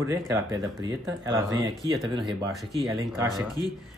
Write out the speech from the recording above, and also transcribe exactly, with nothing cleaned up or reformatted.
Aquela pedra preta, ela Aham. vem aqui, ó, tá vendo o rebaixo aqui? Ela encaixa Aham. aqui.